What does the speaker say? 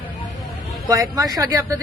কয়েক মাস আগে আপনাদের।